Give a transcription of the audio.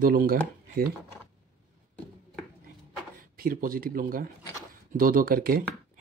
दो लूँगा है, फिर पॉजिटिव लूँगा, दो दो करके।